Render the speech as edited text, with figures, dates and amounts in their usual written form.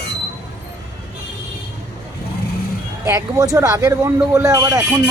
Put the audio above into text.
এক বছর আগের গন্ডগোলে আবার এখন।